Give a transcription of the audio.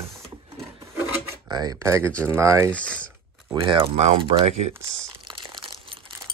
All right, packaging nice. We have mount brackets.